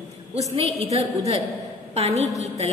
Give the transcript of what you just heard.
उसने इधर उधर पानी की।